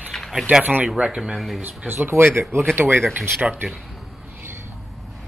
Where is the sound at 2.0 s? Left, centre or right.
Right.